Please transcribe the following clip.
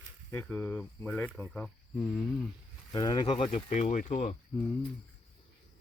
นี่คือเมล็ดของเขา อืม เพราะฉะนั้นเขาก็จะปลิวไปทั่ว อืม